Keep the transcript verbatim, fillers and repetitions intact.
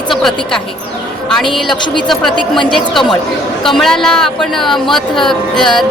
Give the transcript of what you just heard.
प्रतीक आहे आणि लक्ष्मीचं प्रतीक म्हणजेच कमळ. कमळाला आपण अ, मत अ,